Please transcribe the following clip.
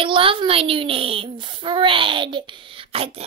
I love my new name, Fred.